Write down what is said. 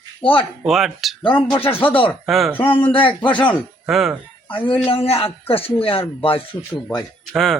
Word. Word. Dharmapasha সদর। হ্যাঁ। সোনামন্দা এক বাসন। হ্যাঁ। আমি বললাম যে আকাশ মিয়ার ভাই, ছোট ভাই। হ্যাঁ।